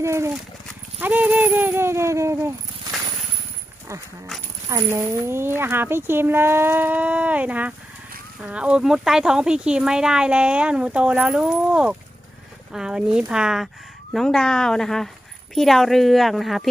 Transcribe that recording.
เด้เด้ อะเด้เด้เด้เด้เด้เด้เด้ อ่าฮะอันนี้หาพี่ครีมเลยนะคะ โอ้ยมุดใต้ท้องพี่ครีมไม่ได้แล้วหนูโตแล้วลูก วันนี้พาน้องดาวนะคะ พี่ดาวเรืองนะคะ